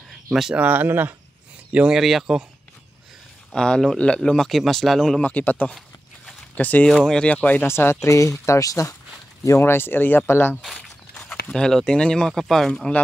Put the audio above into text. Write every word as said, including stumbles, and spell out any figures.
Mas uh, ano na, yung area ko uh, lumaki, mas lalong lumaki pa to. Kasi yung area ko ay nasa three hectares na. Yung rice area pa lang. Dahil o, tingnan niyo mga ka-farm, ang